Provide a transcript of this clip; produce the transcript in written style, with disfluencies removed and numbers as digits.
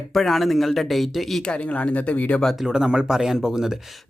എപ്പോഴാണ് നിങ്ങളുടെ ഡേറ്റ്, ഈ കാര്യങ്ങളാണ് ഇന്നത്തെ വീഡിയോ ഭാഗത്തിലൂടെ നമ്മൾ പറയാൻ പോകുന്നത്.